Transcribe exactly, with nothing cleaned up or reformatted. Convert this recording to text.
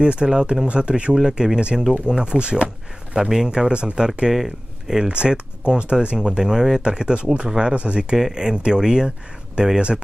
Y de este lado tenemos a Trishula, que viene siendo una fusión. También cabe resaltar que el set consta de cincuenta y nueve tarjetas ultra raras, así que en teoría debería ser